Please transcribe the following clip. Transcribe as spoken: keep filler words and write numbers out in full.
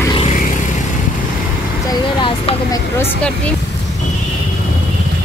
चलिए रास्ता को मैं क्रॉस करती हूँ।